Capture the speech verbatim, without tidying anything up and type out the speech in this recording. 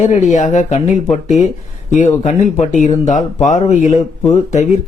நேரடியாக கண்ணில் பட்டு கண்ணில் பட்டு இருந்தால் பார்வை இழப்பு தவிர்க்க.